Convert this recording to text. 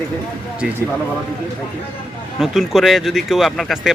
জি জি। ভালো ভালো দিকে খাইতে। নতুন করে যদি কেউ আপনার কাছ থেকে।